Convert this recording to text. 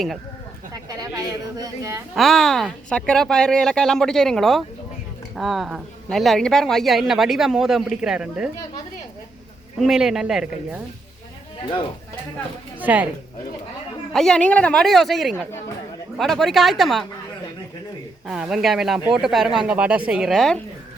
சர்க்கரை, பயறு, ஏலக்காய் எல்லாம் போட்டு செய்கிறீங்களோ? நல்லா இங்கே பாருங்க ஐயா என்ன வடிவா மோதகம் பிடிக்கிறாருண்டு. உண்மையிலேயே நல்லா இருக்கு ஐயா. சரி ஐயா, நீங்களும் என்ன வடையோ செய்கிறீங்க? வடை பொறிக்க ஆயத்தமா? வெங்காயம் எல்லாம் போட்டு பாருங்க, அங்கே வடை செய்கிறார்.